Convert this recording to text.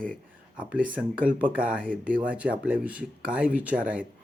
आपले संकल्प काय आहेत, देवाचे आपल्याविषयी काय विचार आहेत.